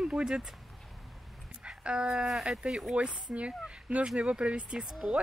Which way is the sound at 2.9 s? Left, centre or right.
Right.